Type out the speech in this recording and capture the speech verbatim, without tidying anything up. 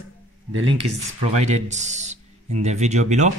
The link is provided in the video below.